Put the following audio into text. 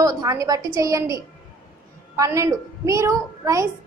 దాన్ని బట్టి చేయండి. 12. మీరు రైస్.